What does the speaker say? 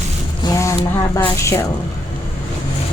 Yan, mahaba siya oh.